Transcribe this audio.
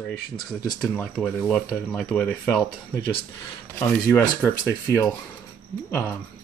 Because I just didn't like the way they looked. I didn't like the way they felt. They just, on these US grips, they feel